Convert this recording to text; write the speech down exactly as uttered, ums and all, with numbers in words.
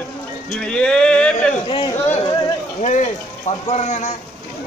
నేను ఏం లేదు. పట్టుకోరా.